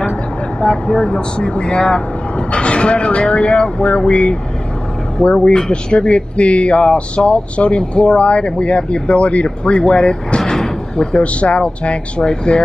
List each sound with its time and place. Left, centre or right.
0.6 s speech: left
10.4 s music: centre
11.1 s speech: left
12.2 s speech: left